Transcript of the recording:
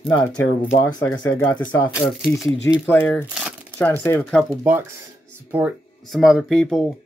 Not a terrible box. Like I said, I got this off of TCGplayer. Trying to save a couple bucks, support some other people.